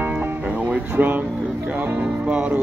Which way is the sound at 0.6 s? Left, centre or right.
Centre.